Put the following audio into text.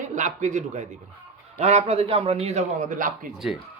লাভ কেজে ঢুকাই দিবেন। এখন আপনাদেরকে আমরা নিয়ে যাবো আমাদের লাভ কেজি। জি।